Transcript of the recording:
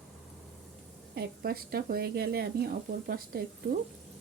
এক পাশটা হয়ে গেলে আমি অপর পাশটা একটু